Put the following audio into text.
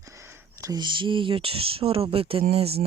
Рижіють. Що робити, не знаю.